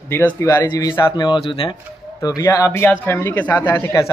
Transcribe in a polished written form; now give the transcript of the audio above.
धीरज तिवारी जी भी साथ में मौजूद हैं। तो भैया, आप भी आज फैमिली के साथ आए थे, कैसा?